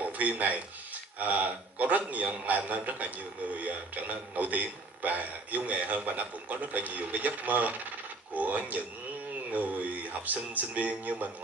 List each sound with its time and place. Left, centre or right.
0.0 s a man's voice: right